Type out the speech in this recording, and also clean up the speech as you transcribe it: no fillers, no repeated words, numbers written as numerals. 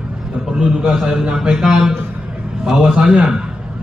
Dan perlu juga saya menyampaikan bahwasanya.